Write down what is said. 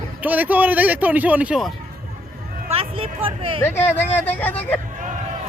চোখে দেখতে পারে, দেখতে পারে, নিচে মার, নিচে মার। পা স্লিপ করবে। দেখে দেখে দেখে দেখে।